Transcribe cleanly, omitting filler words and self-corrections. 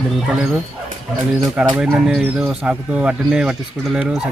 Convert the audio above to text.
తిరుగుతలేదు. అది ఏదో ఖరాబ్ అయిందని ఏదో సాకుతో వాటిని పట్టించుకుంటలేరు.